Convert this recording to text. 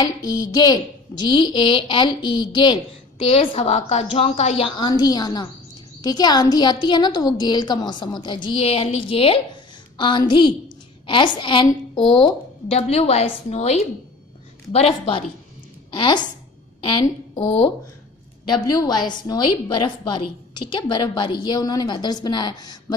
GALE gale, GALE gale, तेज हवा का झोंका या आंधी आना, ठीक है, आंधी आती है ना तो वो गेल का मौसम होता है। GALE गेल आंधी। SNOWY snowy बर्फबारी, SNOWY snowy बर्फबारी, ठीक है, बर्फबारी। ये उन्होंने वेदर्स बनाया।